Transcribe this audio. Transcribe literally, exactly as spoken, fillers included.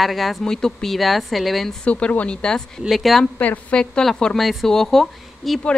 Largas, muy tupidas, se le ven súper bonitas, le quedan perfecto a la forma de su ojo y por